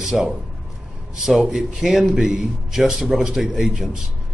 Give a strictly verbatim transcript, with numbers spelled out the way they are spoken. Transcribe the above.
Seller. So it can be just the real estate agents.